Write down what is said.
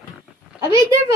ابي.